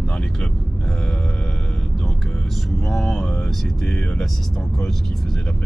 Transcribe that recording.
Dans les clubs. Donc souvent, c'était l'assistant coach qui faisait la